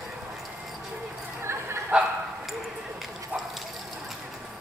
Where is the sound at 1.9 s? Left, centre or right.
Centre.